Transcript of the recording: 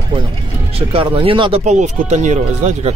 Понял. Шикарно. Не надо полоску тонировать, знаете, как.